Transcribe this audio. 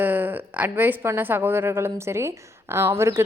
Advice பண்ண சகோதரர்களும் சரி, அவருக்கு.